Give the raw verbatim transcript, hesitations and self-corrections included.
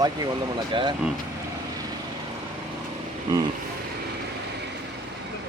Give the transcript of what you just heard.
Walking வந்தோம்னாக்கா. ம் ம்.